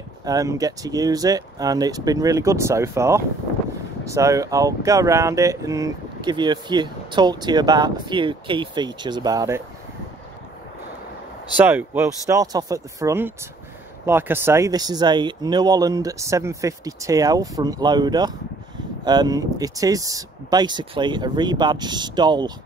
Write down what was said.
Get to use it, and it's been really good so far. So I'll go around it and give you a few, talk to you about a few key features about it. So we'll start off at the front. Like I say, this is a New Holland 750 TL front loader. It is basically a rebadged Stoll.